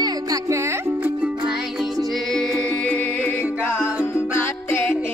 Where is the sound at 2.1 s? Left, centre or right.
Centre.